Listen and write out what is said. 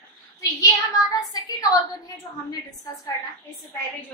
तो ये हमारा सेकंड ऑर्गन है जो हमने डिस्कस करना है। इससे पहले जो